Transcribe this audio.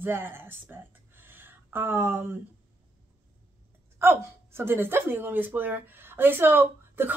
That aspect. Oh, something that's definitely going to be a spoiler. Okay, so the